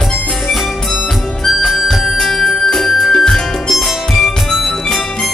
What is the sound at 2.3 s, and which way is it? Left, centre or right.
Music, centre.